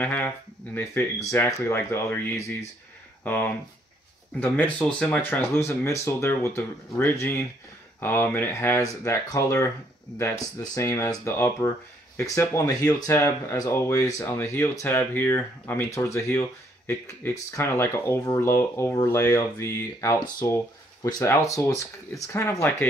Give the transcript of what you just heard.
And they fit exactly like the other Yeezys. The midsole, semi-translucent midsole there with the ridging, and it has that color that's the same as the upper, except on the heel tab. As always, on the heel tab here, I mean towards the heel, it's kind of like an overlay of the outsole, which the outsole is, it's kind of like